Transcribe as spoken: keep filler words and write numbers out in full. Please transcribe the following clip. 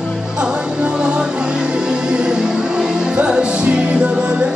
Aynaları.